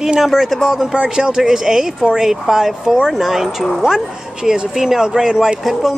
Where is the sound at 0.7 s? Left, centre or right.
Centre.